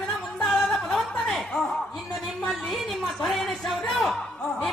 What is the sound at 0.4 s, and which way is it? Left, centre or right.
Music, centre.